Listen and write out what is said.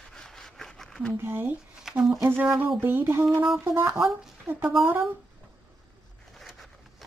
Okay. And is there a little bead hanging off of that one at the bottom?